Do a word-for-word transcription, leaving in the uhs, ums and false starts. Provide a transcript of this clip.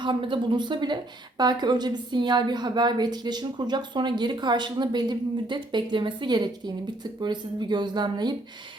Hamlede bulunsa bile belki önce bir sinyal, bir haber, bir etkileşim kuracak. Sonra geri karşılığında belli bir müddet beklemesi gerektiğini bir tık böyle siz bir gözlemleyip.